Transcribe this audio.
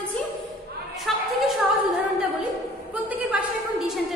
সব থেকে সহজ উদাহরণটা বলি, প্রত্যেকের বাসায় এখন ডিশ।